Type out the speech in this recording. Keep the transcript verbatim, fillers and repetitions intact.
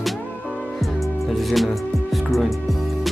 I'm just gonna screw in.